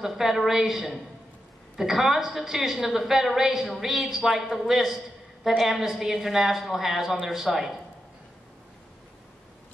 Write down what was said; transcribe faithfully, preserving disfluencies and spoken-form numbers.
The Federation. The Constitution of the Federation reads like the list that Amnesty International has on their site.